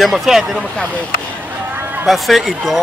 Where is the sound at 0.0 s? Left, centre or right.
Centre.